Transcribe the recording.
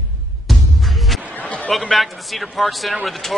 Welcome back to the Cedar Park Center where the Tour